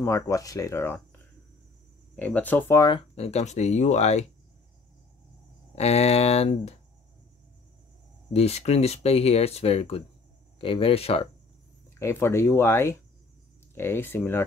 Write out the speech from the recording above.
Smartwatch later on. Okay, but so far when it comes to the UI and the screen display here, it's very good. Okay, very sharp. Okay, for the UI, okay, similar.